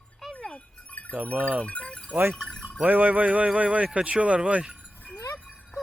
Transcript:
Evet. Tamam. Vay. Vay vay vay vay vay vay, kaçıyorlar vay. Niye?